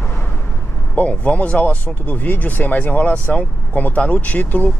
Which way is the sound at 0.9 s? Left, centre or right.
Left.